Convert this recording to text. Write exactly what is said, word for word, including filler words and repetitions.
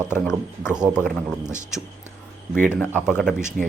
പാത്രങ്ങളും ഗൃഹോപകരണങ്ങളും നശിച്ചു. വീടിന് അപകട ഭീഷണിയായി.